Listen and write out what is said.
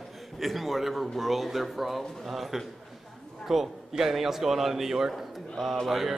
In whatever world they're from. Cool. You got anything else going on in New York while you're here?